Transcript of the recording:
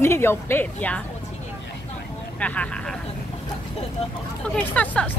Need your plate, yeah. Okay, start, start.